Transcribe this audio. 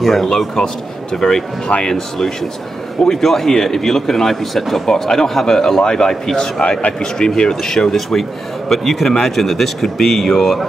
Very low cost to very high-end solutions. What we've got here, if you look at an IP set-top box, I don't have a live IP stream here at the show this week, but you can imagine that this could be your